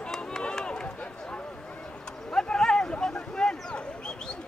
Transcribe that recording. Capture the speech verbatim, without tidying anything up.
Vai pra lá, Reza, volta com ele.